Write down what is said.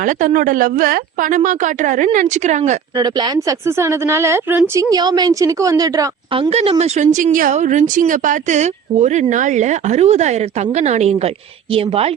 தன்னோட லவ்வ பணமா காட்டுறாருன்னு நினைச்சுக்கிறாங்க. தன்னோட பிளான் சக்சஸ் ஆனதுனால ருன்சிங் யாவ் மேன்ஷனுக்கு வந்துடுறான். அங்க நம்ம ஷுன்சிங் யாவ் ருன்சிங்க பார்த்து, ஒரு நாள்ல 60,000 தங்க நாணயங்கள், என் வாழ்க்கை.